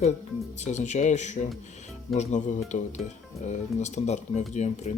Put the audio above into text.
Це означає, що можна виготовити на стандартному FDM.